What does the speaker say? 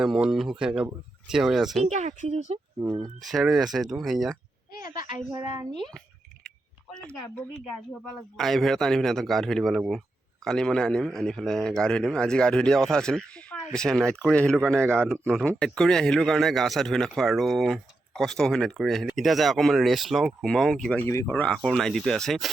মন সুখে থিয় হৈ আছে। কেনেকে হাঁচি দিছো। চেৰ হৈ আছে এইটো সেয়া। এই এটা আইভৰা আনি অকলে গা বগী গা ধুৱাব লাগিব। আইভেৰা এটা আনি পেলাই সিহঁতক গা ধুই দিব লাগিব। কালি মানে আনিম, আনি পেলাই গা ধুই দিম। আজি গা ধুই দিয়া কথা আছিল, পিছে নাইট কৰি আহিলোঁ কাৰণে গা নুধোঁ। নাইট কৰি আহিলোঁ কাৰণে গা চা ধুই নাখোঁ আৰু কষ্ট হয় নাইট কৰি আহিলে। এতিয়া যাই অকণমান ৰেষ্ট লওঁ, ঘুমাওঁ, কিবা কিবি কৰোঁ। আকৌ নাইট ডিউটি আছে।